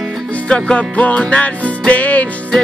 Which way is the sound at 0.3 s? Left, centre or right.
Left.